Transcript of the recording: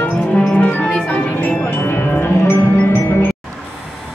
How many songs you pay for?